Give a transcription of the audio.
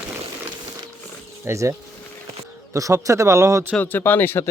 এই যে, তো সবচেয়ে ভালো হচ্ছে পানির সাথে।